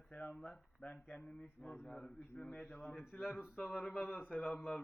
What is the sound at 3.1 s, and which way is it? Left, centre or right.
Speech, centre.